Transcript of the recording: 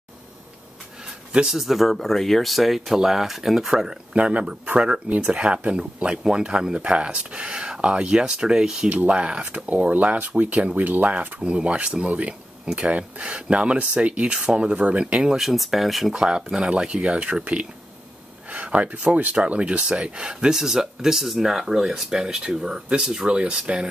This is the verb reírse, to laugh, in the preterite. Now remember, preterite means it happened like one time in the past. Yesterday he laughed, or last weekend we laughed when we watched the movie. Okay? Now I'm going to say each form of the verb in English and Spanish and clap, and then I'd like you guys to repeat. All right, before we start, let me just say, this is not really a Spanish 2 verb. This is really a Spanish